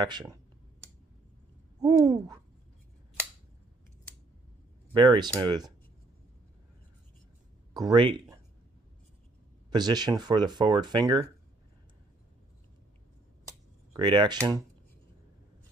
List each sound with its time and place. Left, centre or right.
0.0 s speech: centre
1.8 s speech: centre
4.9 s speech: centre
7.7 s speech: centre
9.7 s speech: centre
13.9 s speech: centre